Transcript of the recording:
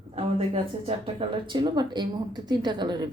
আমাদের কাছে চারটা কালার ছিল, বাট এই মুহূর্তে তিনটা কালার।